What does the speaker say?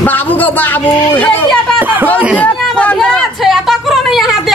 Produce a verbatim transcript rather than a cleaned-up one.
बाबू गो बाबू। छै आ तकरो नहीं। यहाँ।